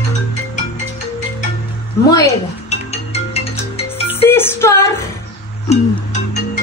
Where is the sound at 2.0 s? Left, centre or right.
Centre.